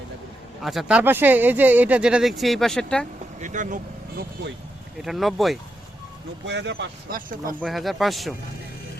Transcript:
আচ্ছা, তার পাশে এই যে এটা যেটা দেখছি এই পাশেরটা? এটা 90। এটা 90। 90,500। 90,500।